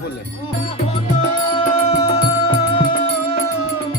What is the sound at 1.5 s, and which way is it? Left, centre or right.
Music, centre.